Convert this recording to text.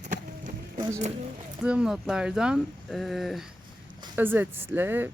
Aldığım notlardan özetle.